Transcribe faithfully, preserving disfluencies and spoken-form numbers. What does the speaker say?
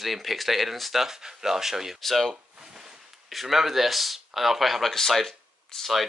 And pixelated and stuff, but I'll show you. So if you remember this, and I'll probably have like a side side.